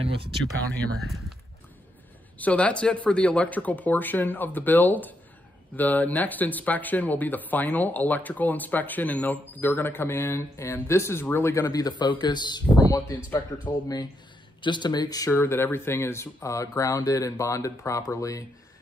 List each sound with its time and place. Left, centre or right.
0.0 s speech: right
2.3 s speech: centre
14.6 s speech: centre